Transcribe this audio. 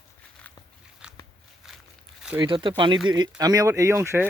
তো এটাতে পানি দিয়ে আমি আবার এই অংশে।